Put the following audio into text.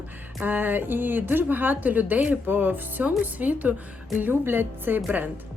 І дуже багато людей по всьому світу люблять цей бренд.